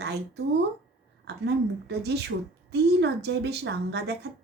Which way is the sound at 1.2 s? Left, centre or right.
Right.